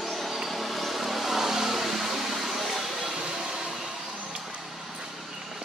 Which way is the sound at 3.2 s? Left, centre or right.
Centre.